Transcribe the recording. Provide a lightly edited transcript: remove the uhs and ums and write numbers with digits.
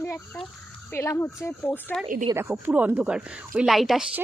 একটা পেলাম হচ্ছে পোস্টার, এদিকে দেখো পুরো অন্ধকার, ওই লাইট আসছে।